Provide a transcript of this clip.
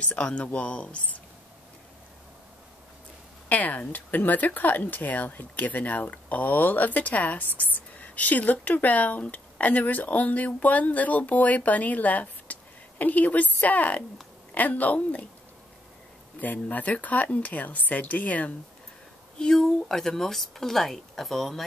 On the walls. And when Mother Cottontail had given out all of the tasks, she looked around and there was only one little boy bunny left, and he was sad and lonely. Then Mother Cottontail said to him, "You are the most polite of all my